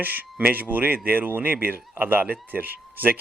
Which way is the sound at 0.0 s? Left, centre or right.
Right.